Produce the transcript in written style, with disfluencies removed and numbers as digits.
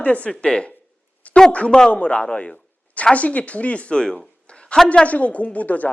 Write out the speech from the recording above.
됐을 때 또 그 마음을 알아요. 자식이 둘이 있어요. 한 자식은 공부 더